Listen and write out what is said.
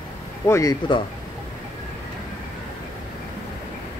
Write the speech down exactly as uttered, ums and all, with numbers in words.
와, 얘 이쁘다.